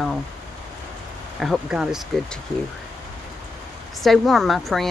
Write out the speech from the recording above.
I hope God is good to you. Stay warm, my friend.